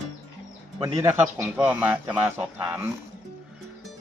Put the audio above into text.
วันนี้นะครับผมก็จะมาสอบถาม